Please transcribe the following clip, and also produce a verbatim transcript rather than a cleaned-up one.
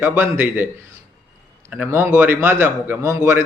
કાં બંધ થઈ જાય. અને મોંઘવારી માજા મૂકે, મોંઘવારી.